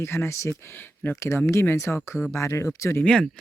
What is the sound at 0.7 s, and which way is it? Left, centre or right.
Speech, left.